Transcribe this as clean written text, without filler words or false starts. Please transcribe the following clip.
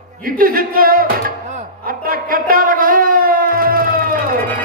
ఇంటి సిత్తు అట్ట కట్టాలకు.